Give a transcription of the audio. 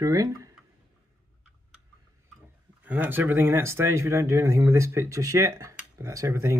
Screw in. And that's everything in that stage. We don't do anything with this bit just yet, but that's everything.